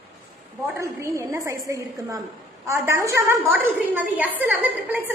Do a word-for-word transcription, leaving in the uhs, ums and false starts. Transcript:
Bottle green என்ன சைஸ்ல இருக்கு ma'am? Dhanusha ma'am, bottle green வந்து எஸ்ல இருந்து ட்ரிபிள் எக்ஸ்எல்.